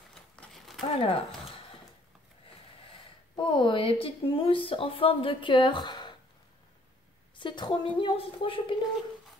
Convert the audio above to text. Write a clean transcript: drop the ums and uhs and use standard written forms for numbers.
Alors. Oh, il y a des petites mousses en forme de cœur. C'est trop mignon, c'est trop choupinou.